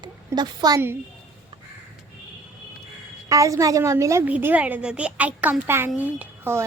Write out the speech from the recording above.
The fun. आज माझ्या मम्मीला भीती वाटत होती. I accompanied her.